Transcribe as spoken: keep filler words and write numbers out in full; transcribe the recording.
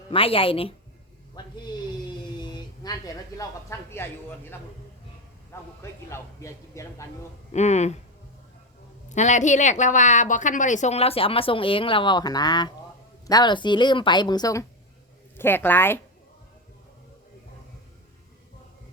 ไม้ใหญ่นี่ วันที่งานแต่งเรากินเหล้ากับช่างเตี้ยอยู่ที่เราเราเคยกินเหล้าเบียร์กินเบียร์น้ำกันอยู่ อืมนั่นแหละที่แรกเราว่าบอกขั้นบริส่งเราเสียเอามาส่งเองเราเอาหนนะแล้วเราสีลืมไปบึงส่งแขกหลาย